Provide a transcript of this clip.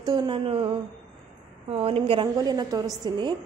ನಾನು ನಿಮಗೆ ರಂಗೋಲಿಯನ್ನು ತೋರಿಸ್ತೀನಿ.